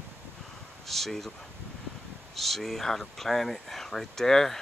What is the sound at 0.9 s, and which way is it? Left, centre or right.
Speech, centre.